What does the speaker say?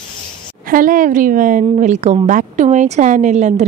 Hello everyone, welcome back to my channel. అందరూ